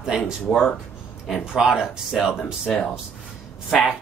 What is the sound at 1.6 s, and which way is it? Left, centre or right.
Speech, centre.